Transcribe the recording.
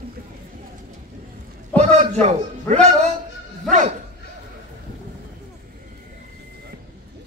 Pododdział w lewo, zwrot!